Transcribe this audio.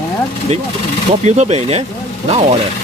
Vem copinho também, né? Na hora.